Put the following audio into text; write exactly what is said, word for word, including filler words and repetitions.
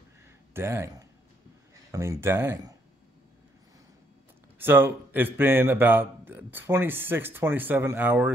Dang. I mean, dang. So it's been about twenty-six, twenty-seven hours.